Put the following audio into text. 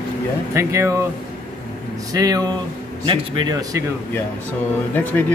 Yeah. Thank you. See you next video. See you. Yeah. So next video.